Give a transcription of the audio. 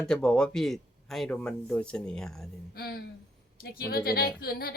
จะบอกว่าพี่ให้โดยมันโดยเสน่หาทีนี้ อืมอย่าคิดว่าจะได้คืนถ้า